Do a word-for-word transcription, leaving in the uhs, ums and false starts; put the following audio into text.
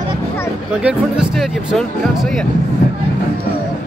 Go and get in front of the stadium, son. Can't see it.